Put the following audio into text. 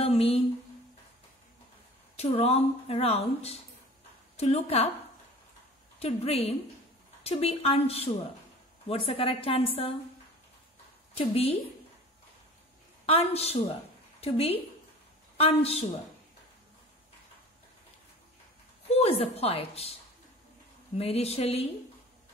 Mean? To roam around, to look up, to dream, to be unsure. What's the correct answer? To be unsure. To be unsure. Who is the poet? Mary Shelley,